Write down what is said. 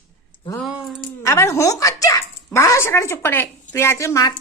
আবার হুঁ করছে, বস সেখানে চুপ করে। তুই আজকে মার।